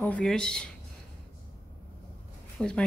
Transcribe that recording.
Obvious. With my